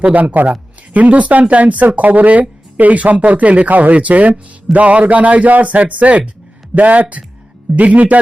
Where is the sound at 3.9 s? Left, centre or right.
Right.